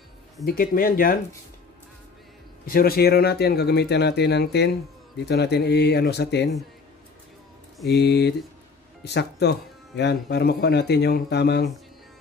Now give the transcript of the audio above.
Dikit mo yan dyan. I-0-0 natin, gagamitin natin ng 10. Dito natin i-ano sa 10. Isakto. Yan, para makuha natin yung tamang